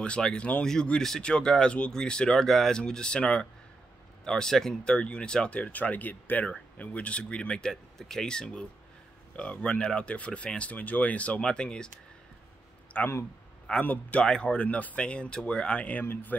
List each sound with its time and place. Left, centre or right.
0.0 s speech: centre
7.7 s speech: centre
12.9 s speech: left